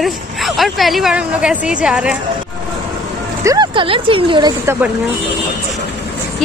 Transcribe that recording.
और पहली बार हम लोग ऐसे ही जा रहे हैं। तो ना कलर चेंज हो रहा है कितना बढ़िया।